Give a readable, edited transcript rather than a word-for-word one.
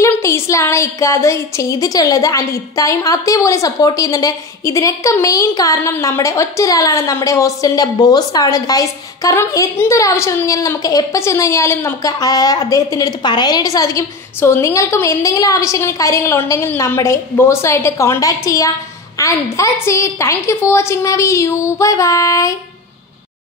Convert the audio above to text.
ടേസ്റ്റിലാണ് ഇക്ക അത് ചെയ്തിട്ടുള്ളത്. ആൻഡ് ഇത്തായും അതേപോലെ സപ്പോർട്ട് ചെയ്യുന്നുണ്ട്. ഇതിനൊക്കെ മെയിൻ കാരണം നമ്മുടെ ഒറ്റൊരാളാണ്, നമ്മുടെ ഹോസ്റ്റലിന്റെ ബോസാണ് ഗൈസ്. കാരണം എന്തൊരാവശ്യം വന്നു കഴിഞ്ഞാലും നമുക്ക് എപ്പോൾ ചെന്ന് കഴിഞ്ഞാലും നമുക്ക് അദ്ദേഹത്തിന്റെ അടുത്ത് പറയാനായിട്ട് സാധിക്കും. സോ നിങ്ങൾക്കും എന്തെങ്കിലും ആവശ്യങ്ങൾ കാര്യങ്ങളുണ്ടെങ്കിൽ നമ്മുടെ ബോസായിട്ട് കോൺടാക്ട് ചെയ്യുക. And that's it. Thank you for watching my video. Bye bye.